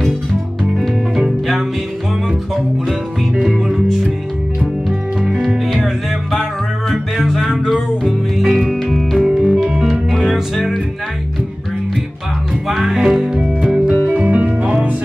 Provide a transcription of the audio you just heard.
Yeah, I mean, woman cold as weeping willow tree. Yeah, living by the river and bends under over me. Well, Saturday night, bring me a bottle of wine. On